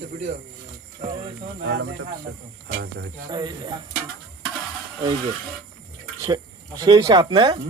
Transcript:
এই যে সেই স্বাদ না?